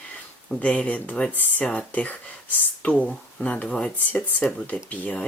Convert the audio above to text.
9 двадцятих 100 на 20, це буде 5.